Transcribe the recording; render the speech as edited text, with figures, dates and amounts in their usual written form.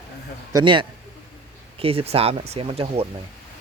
ตัวเนี้ย K13 อะเสียงมันจะโหดหน่อย